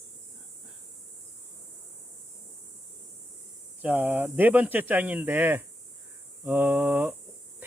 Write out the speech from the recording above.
자, 네 번째 장인데,